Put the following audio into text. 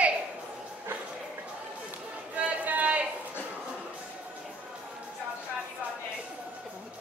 Good, guys. Good job, Trav. You got this.